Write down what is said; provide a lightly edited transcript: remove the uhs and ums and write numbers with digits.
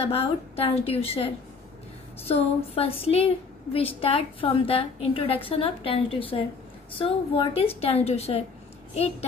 About transducer. So firstly we start from the introduction of transducer. So what is transducer? A